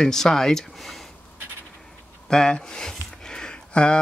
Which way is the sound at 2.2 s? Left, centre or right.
Centre.